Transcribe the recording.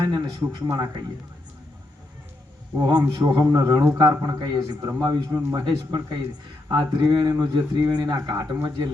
ને એને સૂક્ષ્મણા કહીએ. ઓહમ સોહમ ને રણુકાર પણ કહીએ છીએ, બ્રહ્મા વિષ્ણુ મહેશ પણ કહીએ છીએ. આ ત્રિવેણીનું જે ત્રિવેણીના ઘાટમાં જે